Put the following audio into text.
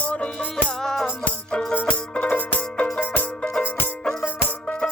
করিয়া মাংস।